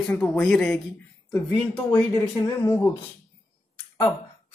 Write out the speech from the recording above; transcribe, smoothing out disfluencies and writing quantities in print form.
तो वही रहेगी, तो विंड तो वही डायरेक्शन में मूव होगी। अब।